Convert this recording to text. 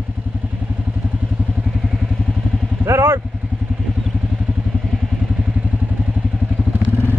Set out.